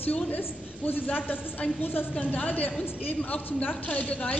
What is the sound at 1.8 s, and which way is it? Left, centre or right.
Speech, left.